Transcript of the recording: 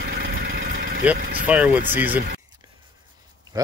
Yep, it's firewood season.